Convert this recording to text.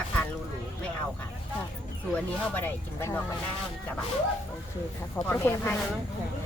คารหรูๆไม่เอาค่ะ ค่ะ ส่วนนี้เฮาบ่ได้กินบ้านนอกบ้านนาเฮานี่สบาย โอเคค่ะ ขอบพระคุณค่ะ